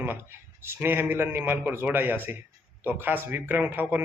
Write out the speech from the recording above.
સ્નેહ મિલનની માલકોર જોડાયા છે. તો ખાસ વિક્રમ ઠાકોર.